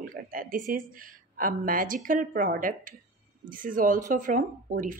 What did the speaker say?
करता है। This is a magical product, this is also from Oriflame.